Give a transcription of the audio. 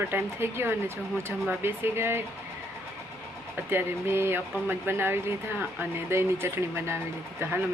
Time થઈ ગયો અને જો હું જમવા બેસી ગઈ. અત્યારે મેં અપમ જ બનાવી લીધા અને દહીંની ચટણી બનાવી લીધી. તો હાલો.